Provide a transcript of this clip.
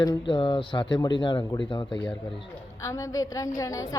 સાથે મળીને આ રંગોળી તમે તૈયાર કરી છે? અમે બે ત્રણ જણે.